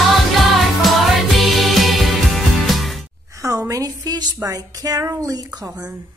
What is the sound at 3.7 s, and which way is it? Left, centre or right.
Speech, right.